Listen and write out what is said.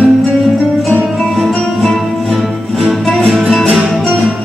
(no speech)